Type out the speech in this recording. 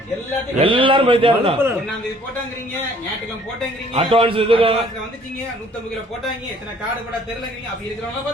எல்லாரும் பைத்தியம் தான். 1ஆம் தேதி போட்டாங்கிறீங்க, ஞாயிற்றுக்கிழமை போட்டாங்கிறீங்க, அட்வான்ஸ் இது அட்வான்ஸ்ல வந்துட்டீங்க, 150 கிலோ போட்டாங்க, எத்தனை கார்டு போட்டா தெரியலங்கிறீங்க. அப்படி இருக்கிறவங்க.